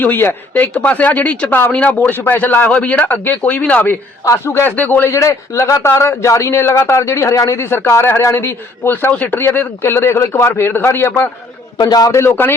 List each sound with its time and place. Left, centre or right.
0.0 s speech: left
4.3 s speech: left
5.1 s speech: left
7.6 s speech: left
11.8 s a man's voice: left
12.1 s speech: left